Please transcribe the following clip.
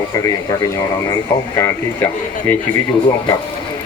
กะเหรี่ยงปากยอเรานั้นต้องการที่จะมีชีวิตอยู่ร่วมกับ